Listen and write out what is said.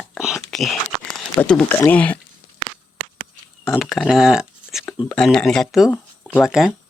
Okey. Lepas tu buka ni. Buka anak ni satu, keluarkan.